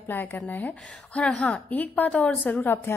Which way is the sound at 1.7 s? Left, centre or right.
Left.